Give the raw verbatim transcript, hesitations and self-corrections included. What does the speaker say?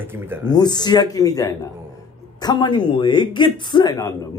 焼きみたいな。蒸し焼きみたいな。うん。たまにもうえげつないのあんのよ。